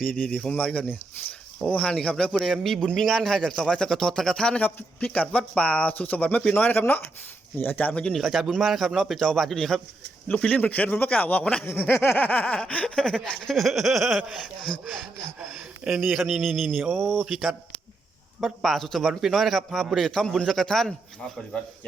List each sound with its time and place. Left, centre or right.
0.0 s speech: centre
2.3 s a man's voice: centre
4.6 s speech: left
5.9 s speech: left
6.4 s speech: centre
6.7 s speech: left
8.1 s a man's voice: centre
10.2 s speech: left
11.8 s speech: left
13.0 s a man's voice: centre
14.7 s speech: centre
15.4 s speech: centre
16.3 s a man's voice: centre
17.2 s a man's voice: centre